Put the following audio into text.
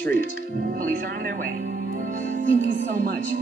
Street. Police are on their way. Thank you so much.